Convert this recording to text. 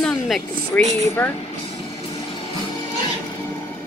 MacGreever.